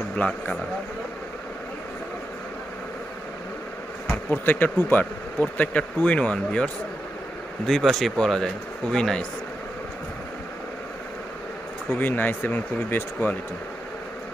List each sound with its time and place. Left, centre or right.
0.1 s speech: centre
4.1 s speech: left; by 9.2 s centre
11.9 s speech: left